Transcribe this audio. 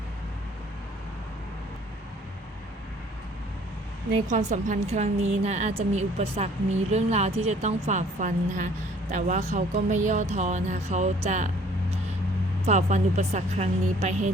ในความสัมพันธ์ครั้งนี้นะอาจจะมีอุปสรรคมีเรื่องราวที่จะต้องฝ่าฟันนะคะแต่ว่าเขาก็ไม่ย่อท้อนะคะเขาจะ ฝ่าฟันอุปสรรคครั้งนี้ไปให้